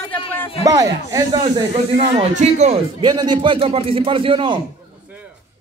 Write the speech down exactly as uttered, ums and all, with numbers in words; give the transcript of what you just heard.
Vaya, entonces continuamos. Chicos, ¿vienen dispuestos a participar, sí o no?